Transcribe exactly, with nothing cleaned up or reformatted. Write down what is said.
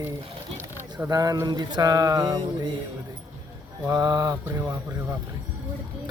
सदानंदीचा उदय उदय. बापरे बापरे बापरे.